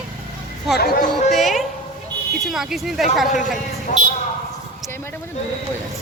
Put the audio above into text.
Photo তুলতে। কিছু মাখিস নি তাই কালো লাগছে। ক্যামেরাটার মধ্যে ধুলো পড়ে যাচ্ছে।